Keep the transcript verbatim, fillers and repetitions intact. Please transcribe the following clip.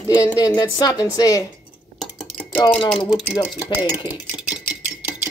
Then, then that something said, go on, on and whip you up some pancakes.